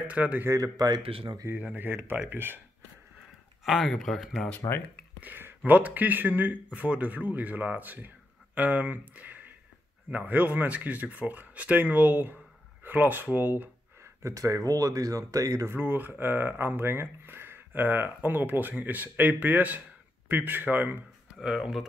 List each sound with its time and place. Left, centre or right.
0.0 s speech: right
0.6 s speech: right
1.5 s speech: right
3.6 s speech: centre
4.6 s speech: left
5.2 s a man's voice: right
14.0 s speech: right
15.6 s speech: right
21.4 s speech: centre